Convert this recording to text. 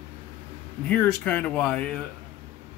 And here's kind of why.